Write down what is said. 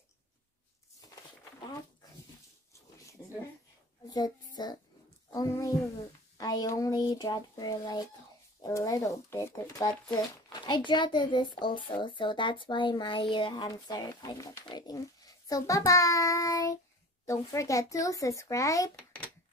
Back. It's only I only drawed for like a little bit, but I drew this also, so that's why my hands are kind of hurting. So bye bye! Don't forget to subscribe.